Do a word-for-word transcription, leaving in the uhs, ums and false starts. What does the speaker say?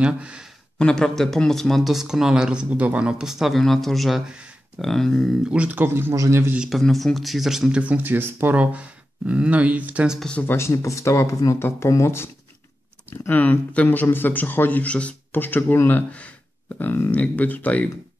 Bo naprawdę pomoc ma doskonale rozbudowaną. Postawię na to, że użytkownik może nie wiedzieć pewnych funkcji, zresztą tych funkcji jest sporo. No i w ten sposób właśnie powstała pewna ta pomoc. Tutaj możemy sobie przechodzić przez poszczególne jakby tutaj.